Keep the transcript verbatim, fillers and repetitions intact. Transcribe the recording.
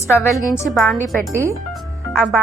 Stove వెలిగించి బాండి పెట్టి ఆ.